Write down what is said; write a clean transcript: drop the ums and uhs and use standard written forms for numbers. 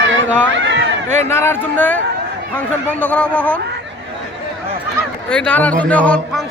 এই নারার জন্য ফাংশন বন্ধ করা হবো এখন। এই নারার জন্য এখন।